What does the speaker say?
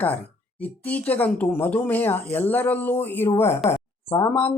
ಇತ್ತೀಚೆಗಂತೂ ಮಧುಮೇಹ ಎಲ್ಲರಲ್ಲೂ ಇರುವ ಸಾಮಾನ್ಯ.